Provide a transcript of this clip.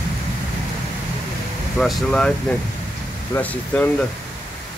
Flash of lightning, flash of thunder.